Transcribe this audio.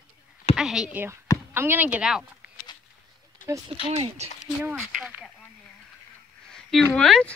I hate you. I'm gonna get out. What's the point? You know I suck at one hand. You what?